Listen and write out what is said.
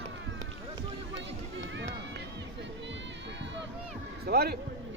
Саварі.